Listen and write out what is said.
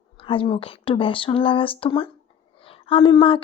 আজ মুখে একটু বেসন লাগাস তো মা। আমি মাকে।